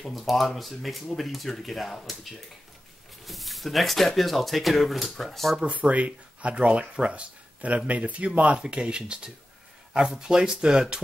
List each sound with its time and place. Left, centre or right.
0.0 s speech: centre
5.8 s speech: right